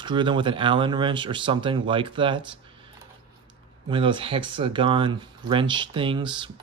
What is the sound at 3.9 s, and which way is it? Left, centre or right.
Speech, centre.